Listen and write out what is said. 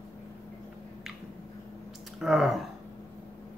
Oh.